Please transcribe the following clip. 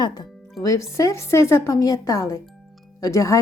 Ви все-все запам'ятали. Одягайте.